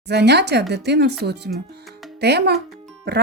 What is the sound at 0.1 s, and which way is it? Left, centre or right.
Speech, right.